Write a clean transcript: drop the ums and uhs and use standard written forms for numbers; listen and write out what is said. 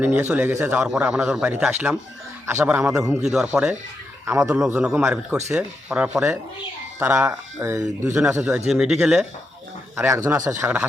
নিয়ে চলে গেছে। যাওয়ার পরে আমরা যখন বাড়িতে আসলাম, আসার পর আমাদের হুমকি দেওয়ার পরে আমাদের লোকজনকে মারপিট করছে। করার পরে তারা এই দুইজন আছে যে মেডিকেলে, আর একজন আছে।